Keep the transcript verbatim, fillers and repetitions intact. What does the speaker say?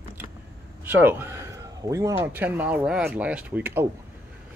So, we went on a ten mile ride last week. Oh,